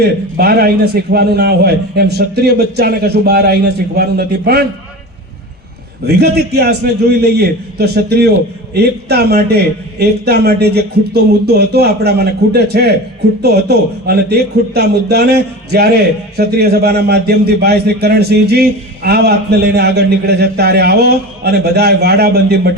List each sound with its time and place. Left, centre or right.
0.0 s a man's voice: right
6.1 s a man's voice: right